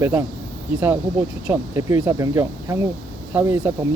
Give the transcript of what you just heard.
배상, 이사 후보 추천, 대표이사 변경, 향후 사외이사 법률.